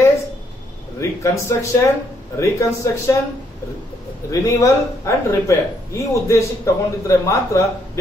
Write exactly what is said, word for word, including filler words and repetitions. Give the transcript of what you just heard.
Reconstruction, reconstruction, renewal and repair. ಈ ಉದ್ದೇಶಕ್ಕೆ ತಗೊಂಡಿದ್ರೆ ಮಾತ್ರ.